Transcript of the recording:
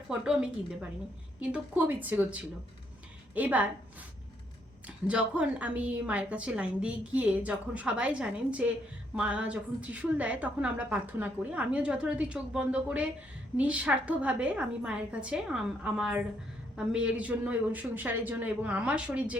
Photo আমি কিনতে পারিনি, কিন্তু খুব ইচ্ছে করছিল। এবার যখন আমি মায়ের কাছে লাইন দিয়ে গিয়ে, যখন সবাই জানেন যে মা যখন ত্রিশূল দেয় তখন আমরা প্রার্থনা করি, আমিও যথারীতি চোখ বন্ধ করে নিঃস্বার্থভাবে আমি মায়ের কাছে আমার মেয়ের জন্য এবং সংসারের জন্য এবং আমার শরীর যে